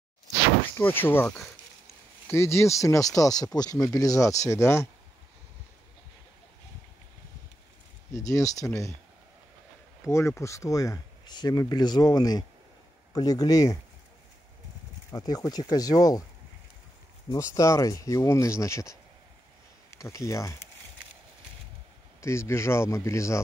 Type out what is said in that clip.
Что, чувак, ты единственный остался после мобилизации, да? Единственный. Поле пустое, все мобилизованные полегли. А ты хоть и козел, но старый и умный, значит, как я. Ты избежал мобилизации.